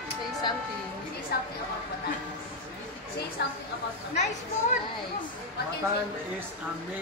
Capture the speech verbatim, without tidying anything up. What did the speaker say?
Say something. Say something about Batanes. Say something about Batanes. Nice food! Nice. What can you say? Batan is amazing.